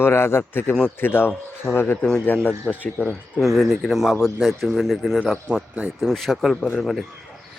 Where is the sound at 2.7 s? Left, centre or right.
Centre.